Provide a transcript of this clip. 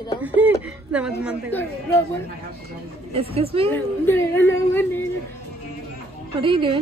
That was a month ago. Excuse me? What are you doing?